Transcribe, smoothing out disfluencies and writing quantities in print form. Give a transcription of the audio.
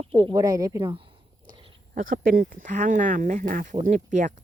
ปลูกบ่ได้เด้พี่น้อง แล้วก็เป็นทางน้ำไหมหน้าฝนนี่เปียก